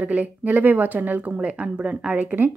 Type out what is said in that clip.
நிலவே வா சேனலுக்கு உங்களை அன்புடன் அழைக்கிறேன்.